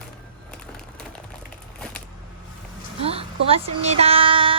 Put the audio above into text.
고맙습니다.